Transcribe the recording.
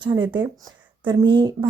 छान येते. तर मी.